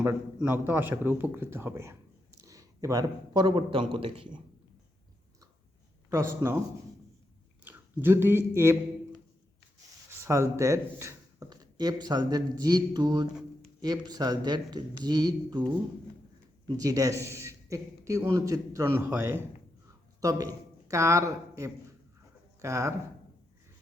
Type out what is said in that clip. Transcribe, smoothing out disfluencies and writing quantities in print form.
Knock দাও, আশা করি উপকৃত হবে। এবার পরবর্তী অঙ্ক দেখি। প্রশ্ন, যদি F such that, অর্থাৎ f such that G to f such that G to G dash একটি অনুচিত্রণ হয়, তবে কার এফ কার।